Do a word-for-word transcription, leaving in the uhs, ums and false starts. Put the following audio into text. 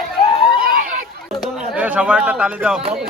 এ সবাই একটা তালি দাও।